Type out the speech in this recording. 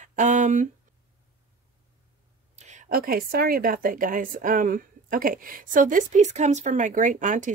Okay, sorry about that, guys. Okay, so this piece comes from my great auntie.